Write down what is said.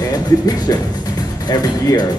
And the patients. Every year,